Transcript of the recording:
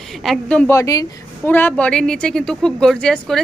একদম বডির পুরা বডির নিচে কিন্তু খুব গর্জিয়াস করে।